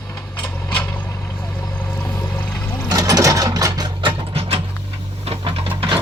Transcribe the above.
(no speech)